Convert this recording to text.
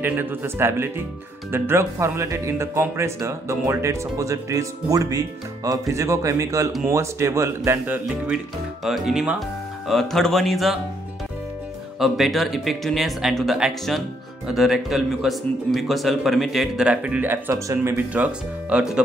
To the stability. The drug formulated in the compressed, the molded suppositories would be physicochemical more stable than the liquid enema. Third one is a better effectiveness and to the action. The rectal mucosal permitted the rapid absorption may be drugs to the